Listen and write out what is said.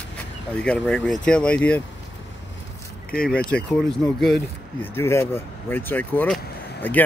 You got a right rear tail light here. Okay, right side quarter's no good. You do have a right side quarter. Again,